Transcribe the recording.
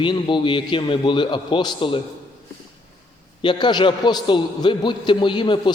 Він був і якими були апостоли. Як каже апостол, ви будьте моїми